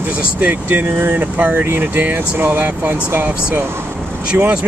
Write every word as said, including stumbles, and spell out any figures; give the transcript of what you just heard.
There's a steak dinner and a party and a dance and all that fun stuff. So she wants me.